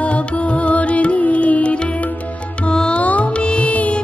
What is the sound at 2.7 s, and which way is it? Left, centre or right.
Music, centre.